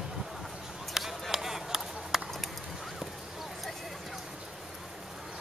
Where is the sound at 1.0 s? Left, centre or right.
Centre.